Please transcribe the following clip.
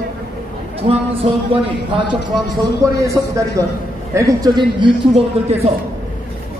중앙선관위, 과천 중앙선관위에서 기다리던 애국적인 유튜버분들께서.